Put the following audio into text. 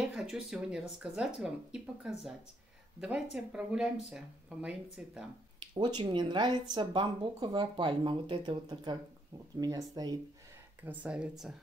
Я хочу сегодня рассказать вам и показать. Давайте прогуляемся по моим цветам. Очень мне нравится бамбуковая пальма. Вот это вот такая вот у меня стоит красавица.